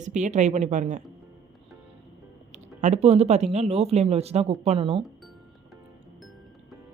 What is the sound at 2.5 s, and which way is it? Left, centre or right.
A woman's voice, right.